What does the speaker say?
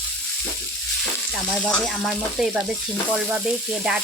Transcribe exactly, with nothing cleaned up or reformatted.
আমারভাবে আমার মতো এভাবে সিম্পলভাবে কে ডাট।